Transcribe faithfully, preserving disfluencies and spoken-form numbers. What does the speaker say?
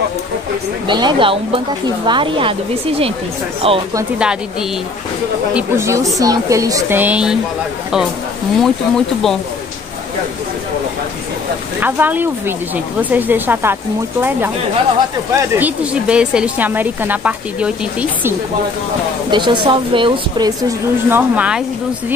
Bem legal, um banco aqui variado, viu, gente? Ó, quantidade de tipos de ursinho que eles têm. Ó, muito, muito bom. Avalie o vídeo, gente. Vocês deixam a Tati muito legal. Kits de berço, eles têm americana a partir de oitenta e cinco. Deixa eu só ver os preços dos normais e dos de